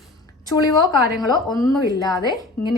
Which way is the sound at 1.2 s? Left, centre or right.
Centre.